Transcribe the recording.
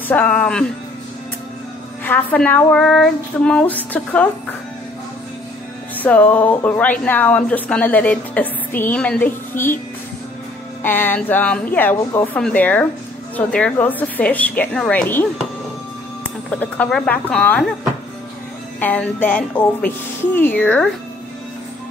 Half an hour the most to cook. So right now I'm just gonna let it steam in the heat, and yeah, we'll go from there. So there goes the fish getting ready. I put the cover back on, and then over here